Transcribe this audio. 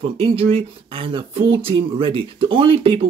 From injury and a full team ready. The only people